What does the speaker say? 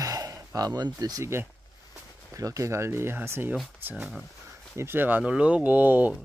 밤은 뜨시게 그렇게 관리하세요. 자, 잎색 안 올라오고.